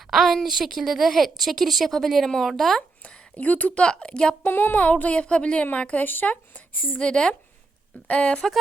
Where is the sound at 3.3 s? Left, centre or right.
Left.